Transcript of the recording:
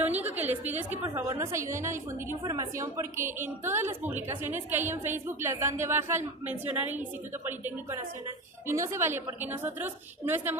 Lo único que les pido es que por favor nos ayuden a difundir información, porque en todas las publicaciones que hay en Facebook las dan de baja al mencionar el Instituto Politécnico Nacional y no se vale porque nosotros no estamos.